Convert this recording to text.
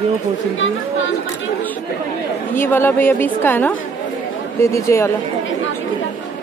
ये वाला भैया 20 का है ना, दे दीजिए वाला।